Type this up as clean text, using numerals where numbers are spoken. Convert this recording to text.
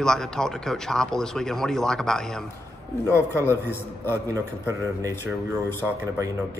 You like to talk to Coach Heupel this weekend. What do you like about him? You know, I've kind of his, competitive nature. We were always talking about,